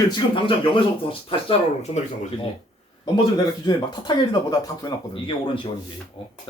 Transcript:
지금 당장 0에서부터 다시 짜라 그러면 존나 비싼 거지. 그지. 넘버즈를 내가 기존에 막 타타겔이다 뭐다 다 구해놨거든. 이게 옳은 지원이지. 어.